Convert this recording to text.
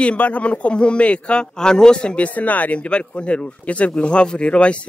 Ntabona uko mpumeka, ahantu hose mbese narembye, bari kunterura. Ngeze Rwinkwavu rero bahise.